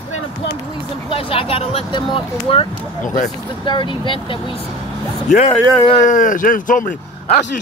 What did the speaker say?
Been a plum pleasing pleasure. I gotta let them off of work. Okay. This is the third event that we. Yeah. James told me. Actually,